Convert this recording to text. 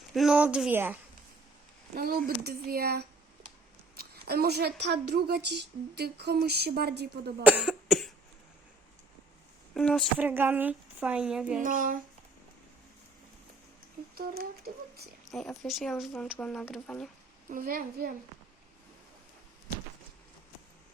No dwie. No lub dwie. Ale może ta druga ci komuś się bardziej podobała. No z fregami fajnie, wiesz. No. No to reaktywacja. Ej, a wiesz, ja już włączyłam nagrywanie. No wiem, wiem.